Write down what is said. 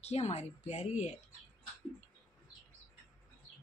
ये हमारी प्यारी है।